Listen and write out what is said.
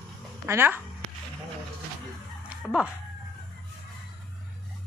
Ano? Aba.